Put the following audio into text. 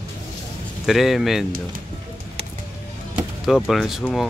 Tremendo. Todo por el insumo.